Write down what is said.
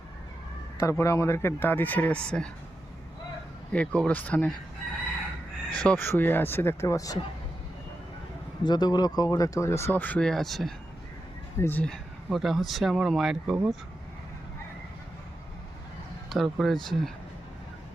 তারপরে আমাদেরকে দাদি ছেড়ে এসছে। এই কবরস্থানে সব শুয়ে আছে, দেখতে পাচ্ছ। যতগুলো কবর দেখতে পাচ্ছ সব শুয়ে আছে। এই যে ওটা হচ্ছে আমার মায়ের কবর। তারপরে যে।